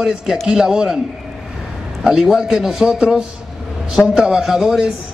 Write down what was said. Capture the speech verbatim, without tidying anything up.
Que aquí laboran. Al igual que nosotros, son trabajadores.